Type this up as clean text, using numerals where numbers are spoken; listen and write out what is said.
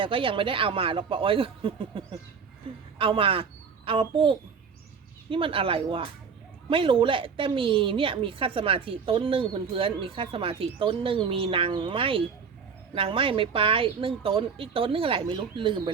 ก็ยังไม่ได้เอามาหรอกป้าอ้อย เอามาปลูก นี่มันอะไรวะ ไม่รู้แหละ แต่มีเนี่ยมีคัดสมาธิต้นหนึ่งเพื่อนๆมีคัดสมาธิต้นหนึ่งมีนางไม้ไม่ป้ายหนึ่งต้น อีกต้นหนึ่งอะไรไม่รู้ลืมไป